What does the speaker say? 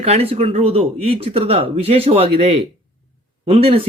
ಕಾಣಿಸಿಕೊಂಡಿರುವುದು ಈ ಚಿತ್ರದ ವಿಶೇಷವಾಗಿದೆ. ಮುಂದಿನ.